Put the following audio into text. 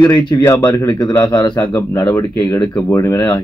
இறைச்சி வியாபாரிகளுக்கு எதிராக அரசாங்கம் நடவடிக்கை எடுக்க வேண்டும் என.